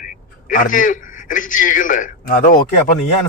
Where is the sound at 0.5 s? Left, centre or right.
Left.